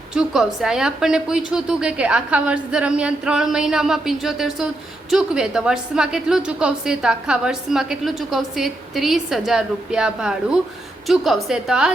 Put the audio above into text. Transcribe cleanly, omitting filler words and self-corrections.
ચૂકવશે. અહીંયા આપણને પૂછ્યું હતું કે આખા વર્ષ દરમિયાન 3 મહિનામાં 7500 ચૂકવે તો વર્ષમાં કેટલું ચૂકવશે? તો આખા વર્ષમાં કેટલું ચૂકવશે? 30,000 રૂપિયા ભાડું ચૂકવશે. તો આ.